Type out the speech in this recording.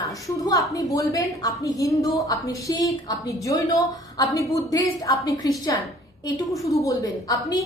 শুধু আপনি বলবেন আপনি হিন্দু, আপনি শিখ, আপনি জৈন, আপনি বুদ্ধিস্ট, আপনি খ্রিস্টান, এটুকু শুধু বলবেন। আপনি।